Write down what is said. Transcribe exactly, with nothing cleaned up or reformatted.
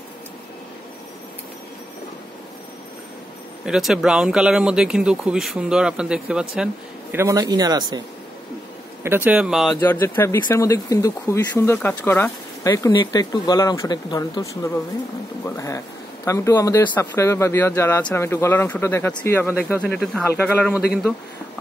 এটা হচ্ছে ব্রাউন কালারের মধ্যে কিন্তু খুবই সুন্দর, আপনারা দেখতে পাচ্ছেন। এটা মনে হয় ইনার আছে। এটা হচ্ছে জর্জেট ফ্যাব্রিক্স এর মধ্যে কিন্তু খুবই সুন্দর কাজ করা। ভাই একটু নেকটা একটু গলার অংশটা একটু ধরেন তো সুন্দরভাবে, গলা, হ্যাঁ। তো আমি একটু আমাদের সাবস্ক্রাইবার বা ভিউয়ার যারা আছেন আমি একটু গলার অংশটা দেখাচ্ছি। আপনারা দেখতে পাচ্ছেন এটা হালকা কালারের মধ্যে কিন্তু।